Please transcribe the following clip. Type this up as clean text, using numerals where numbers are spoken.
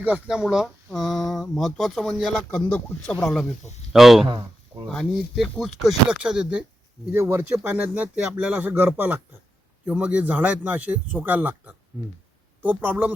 असल्यामुळं महत्वाचं म्हणजे याला कंदकूचचा प्रॉब्लेम येतो. हो. आणि ते कूच कशी लक्षात येते की जे वरचे पाण्यात ना ते आपल्याला असं गरपा लागतात किंवा मग हे झाडं आहेत ना असे सोकायला लागतात. तो प्रॉब्लेम.